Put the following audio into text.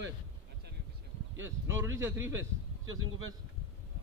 Yes, no, rudisha three phase, sio single phase.